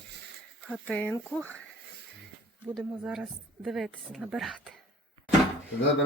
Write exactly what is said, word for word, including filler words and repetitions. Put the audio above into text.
Хатинку. Будемо зараз дивитися, набирати. Надо.